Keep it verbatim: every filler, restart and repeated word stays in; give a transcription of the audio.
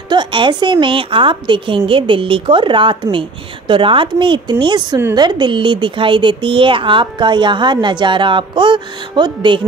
तो ऐसे में आप देखेंगे दिल्ली को रात में, तो रात में इतनी सुंदर दिल्ली दिखाई देती है। आपका यह नज़ारा आपको वो देखने।